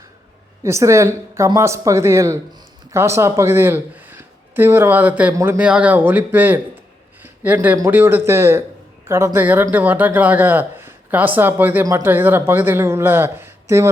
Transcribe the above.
Israel Khamas பகுதியில், காசா பகுதியில் தீவிரவாதத்தை முழுமையாக ஒழிப்பேன் என்று முடிவெடுத்து கடந்த 2 வருடங்களாக காசா பகுதி மற்ற இதர பகுதிகளில் உள்ள தீவிர.